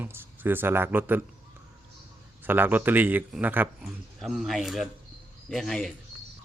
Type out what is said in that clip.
ซื้อสลากลอตเตอรี่อีกนะครับ ทำให้แล้วเรียกให้